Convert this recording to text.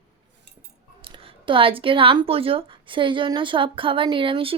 তো আজকে রাম পুজো, সেই জন্য সব খাবার নিরামিষই।